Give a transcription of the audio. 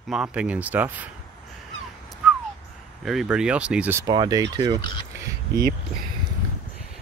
Mopping and stuff. Everybody else needs a spa day too. Yep.